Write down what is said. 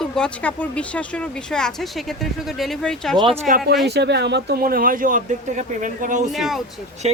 গজ কাপড় বিশ্বাসেরও বিষয় আছে, সেক্ষেত্রে শুধু ডেলিভারি চার্জ গজ কাপড় হিসেবে আমার তো মনে হয় যে অর্ধেক টাকা পেমেন্ট করা উচিত। নেওয়া উচিত। সেই।